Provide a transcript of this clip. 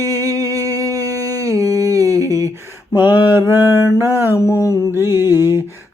మరణముంది.